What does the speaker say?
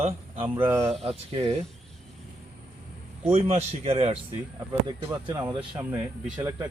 আমরা আজকে কই মাছ শিকারে আসছি। আপনারা দেখতে পাচ্ছেন আমাদের সামনে বিশাল একটা।